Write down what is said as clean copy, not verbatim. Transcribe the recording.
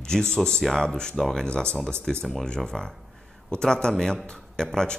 Dissociados da organização das Testemunhas de Jeová. O tratamento é praticado.